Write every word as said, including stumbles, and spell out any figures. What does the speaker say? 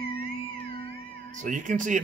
So you can see it.